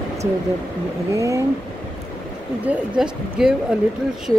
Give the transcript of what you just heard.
So that again, just give a little shape.